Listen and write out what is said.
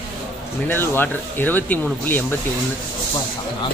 Mineral water 23.81.